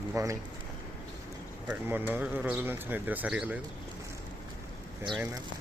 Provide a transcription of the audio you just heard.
Good morning. 2-3 రోజుల నుంచి నిద్ర సరిగా లేదు. ఏమైందా?